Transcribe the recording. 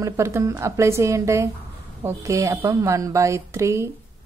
നമ്മളിപ്പുറത്തും apply ചെയ്യണ്ടേ? Okay, അപ്പം 1 by 3.